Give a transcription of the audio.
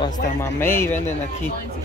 Hasta mamey venden aquí.